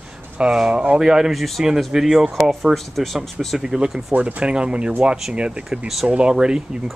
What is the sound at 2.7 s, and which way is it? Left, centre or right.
Speech, centre.